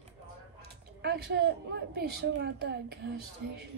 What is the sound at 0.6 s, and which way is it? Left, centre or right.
A woman's voice, right.